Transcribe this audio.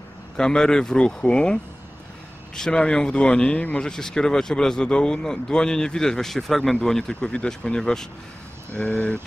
Kamery w ruchu. Trzymam ją w dłoni. Możecie skierować obraz do dołu. No, dłoni nie widać, właściwie fragment dłoni tylko widać, ponieważ